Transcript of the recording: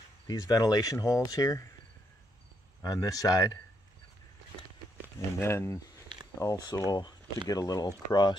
These ventilation holes here on this side, and then also to get a little cross.